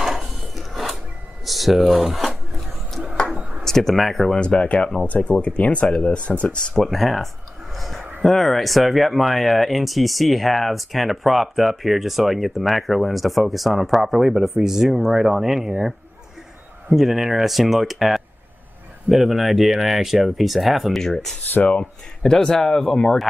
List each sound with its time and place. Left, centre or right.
0.0 s wood: centre
1.4 s speech: centre
3.3 s a sound: right
3.6 s speech: centre
4.4 s speech: left
6.7 s speech: centre
7.7 s a sound: centre
8.2 s speech: centre
16.9 s speech: centre